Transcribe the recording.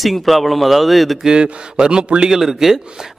Problem, அதாவது இதுக்கு வர்ம புள்ளிகள் இருக்குது.